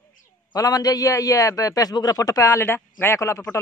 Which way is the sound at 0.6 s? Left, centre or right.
Left.